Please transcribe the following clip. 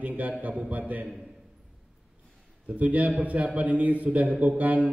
Tingkat kabupaten. Tentunya persiapan ini sudah dilakukan.